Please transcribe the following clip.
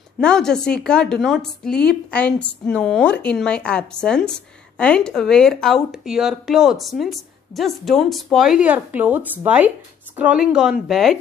Now Jasika, do not sleep and snore in my absence and wear out your clothes. Means just don't spoil your clothes by scrolling on bed.